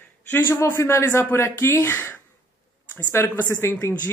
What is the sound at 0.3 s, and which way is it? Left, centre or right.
Speech, left.